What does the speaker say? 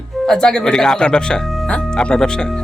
আর জাগের এটা কি আপনার ব্যবসা? হ্যাঁ? আপনার ব্যবসা?